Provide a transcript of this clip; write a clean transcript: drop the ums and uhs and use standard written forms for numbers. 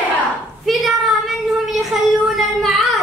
في ذرى منهم يخلون المعاد.